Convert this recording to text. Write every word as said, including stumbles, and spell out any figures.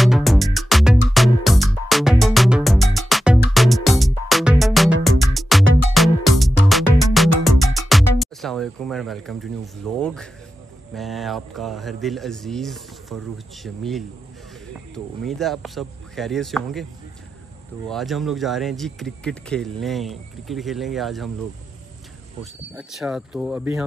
अस्सलाम वालेकुम and welcome to new vlog. मैं आपका हर दिल अजीज़ फ़र्रुख जमील। तो उम्मीद है आप सब खैरियत से होंगे। तो आज हम लोग जा रहे हैं जी क्रिकेट खेलने, क्रिकेट खेलेंगे आज हम लोग। अच्छा, तो अभी हम।